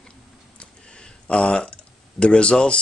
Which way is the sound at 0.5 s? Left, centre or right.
Left.